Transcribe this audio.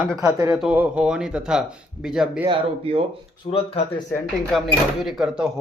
ખાતે રહેતો હોવાની તથા બીજા બે આરોપીઓ સુરત ખાતે સેન્ટિંગ કામની મજૂરી કરતા.